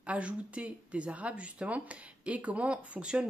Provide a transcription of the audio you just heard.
Ajouté des Arabes justement, et comment fonctionne.